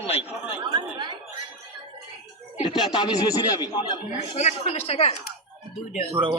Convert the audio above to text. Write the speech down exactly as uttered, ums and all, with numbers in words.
নাই, এটা তাবিজ বেশি না আমি। পঞ্চাশ টাকা। দুইটা।